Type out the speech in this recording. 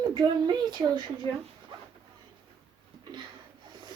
Gömmeye çalışacağım.